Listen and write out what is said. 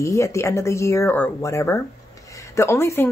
At the end of the year or whatever. The only thing